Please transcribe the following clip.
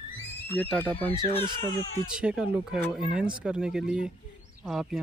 ये टाटा पंच है और इसका जो पीछे का लुक है वो इन्हेंस करने के लिए आप यहाँ।